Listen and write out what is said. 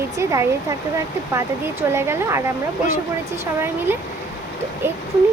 যে দাঁড়িয়ে থাকতে থাকতে পাতা দিয়ে চলে গেল, আর আমরা বসে পড়েছি সবাই মিলে। তো এক্ষুনি।